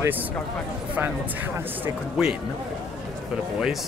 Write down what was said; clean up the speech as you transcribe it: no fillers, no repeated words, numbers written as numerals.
This fantastic win for the boys.